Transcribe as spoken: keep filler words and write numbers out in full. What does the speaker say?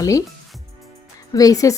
వేసేసి.